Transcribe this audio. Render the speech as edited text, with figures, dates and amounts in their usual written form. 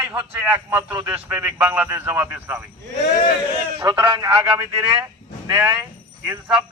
হচ্ছে একমাত্র দেশপ্রেমিক বাংলাদেশ জামায়াতে ইসলামী। সুতরাং আগামী দিনে ন্যায় ইনসাফ।